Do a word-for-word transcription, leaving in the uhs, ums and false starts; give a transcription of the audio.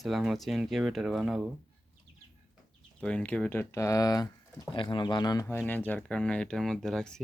ছিলাম হচ্ছে ইনকিউবেটর বানাবো, তো ইনকিউবেটরটা এখনও বানানো হয়নি, যার কারণে এটার মধ্যে রাখছি।